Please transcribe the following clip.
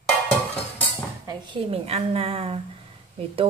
Đấy, khi mình ăn mì tôm.